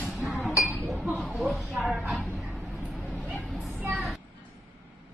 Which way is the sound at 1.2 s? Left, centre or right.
Centre.